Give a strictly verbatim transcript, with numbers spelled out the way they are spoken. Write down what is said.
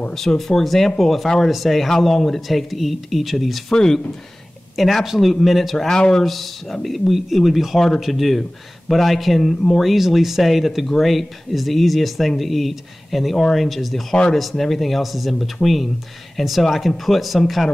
So for example, if I were to say how long would it take to eat each of these fruit, in absolute minutes or hours, I mean, we, it would be harder to do. But I can more easily say that the grape is the easiest thing to eat and the orange is the hardest and everything else is in between. And so I can put some kind of